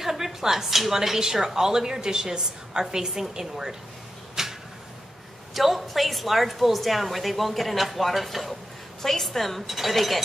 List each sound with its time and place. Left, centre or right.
0.0 s a woman's voice: centre
4.4 s a sound: centre
5.5 s a woman's voice: centre